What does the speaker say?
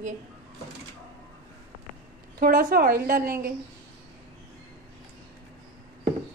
थोड़ा सा ऑयल डालेंगे।